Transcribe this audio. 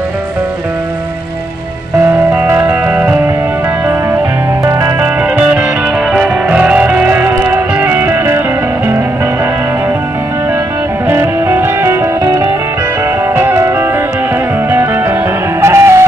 (no speech)